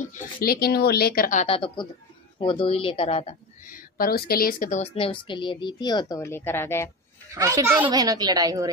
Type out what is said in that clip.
लेकिन वो लेकर आता तो खुद वो दो ही लेकर आता, पर उसके लिए उसके दोस्त ने उसके लिए दी थी और तो वो लेकर आ गया। और फिर दोनों बहनों की लड़ाई हो रही।